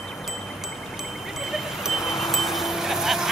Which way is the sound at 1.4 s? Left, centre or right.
Centre.